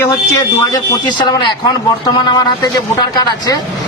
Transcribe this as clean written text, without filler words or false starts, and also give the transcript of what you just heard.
হচ্ছে 2025 সালে, মানে এখন বর্তমান আমার হাতে যে ভোটার কার্ড আছে,